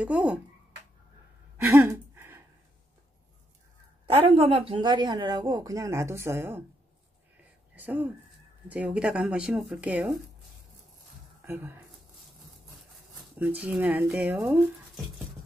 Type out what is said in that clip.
그리고 다른 것만 분갈이 하느라고 그냥 놔뒀어요. 그래서 이제 여기다가 한번 심어 볼게요. 아이고, 움직이면 안 돼요.